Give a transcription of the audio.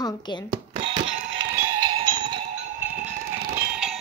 Pumpkin.